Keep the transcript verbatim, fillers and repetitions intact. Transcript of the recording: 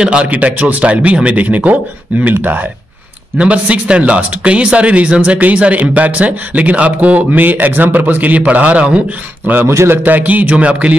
Architectural style भी हमें देखने को मिलता है। Number six and last, कई सारे रीजंस हैं, कई सारे इंपैक्ट्स हैं, लेकिन आपको मैं एग्जाम पर्पज के लिए पढ़ा रहा हूं। मुझे लगता है कि जो मैं आपके लिए।